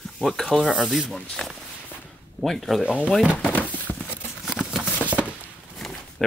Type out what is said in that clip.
What color are these ones? White. Are they all white? There.